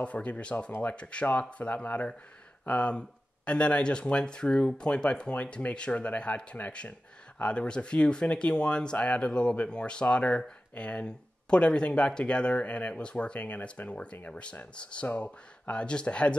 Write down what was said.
Or give yourself an electric shock for that matter. And then I just went through point by point to make sure that I had connection. There was a few finicky ones. I added a little bit more solder and put everything back together, and it was working, and it's been working ever since. So just a heads